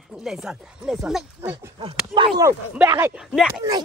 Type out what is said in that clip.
नहीं सर, नहीं सर, बाबू मैं।